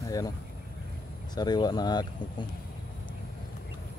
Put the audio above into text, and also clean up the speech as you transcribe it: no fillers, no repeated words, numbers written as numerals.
Ayan o. Sariwa na kangkong.